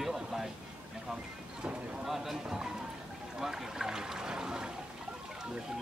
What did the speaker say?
ลี้ยวออกไปนะครับ ว่าด้านข้าง ว่าไกลๆ เรือจะ